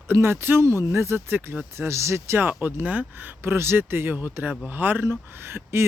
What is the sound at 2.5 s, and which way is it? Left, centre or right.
Speech, right.